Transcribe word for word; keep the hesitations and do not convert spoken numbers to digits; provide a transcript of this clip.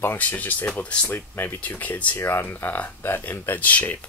Bunks, you're just able to sleep maybe two kids here on uh, that in-bed shape.